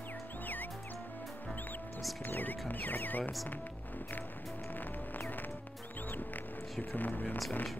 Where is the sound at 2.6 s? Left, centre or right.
Left.